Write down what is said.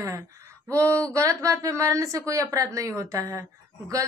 हैं। वो गलत बात पे मारने से कोई अपराध नहीं होता है।